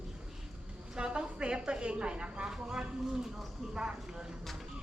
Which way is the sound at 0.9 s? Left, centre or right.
Centre.